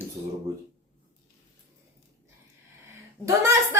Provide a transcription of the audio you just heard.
Це зробити. До нас.